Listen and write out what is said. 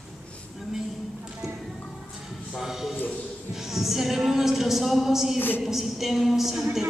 Amén. Santo Dios. Cerremos nuestros ojos y depositemos ante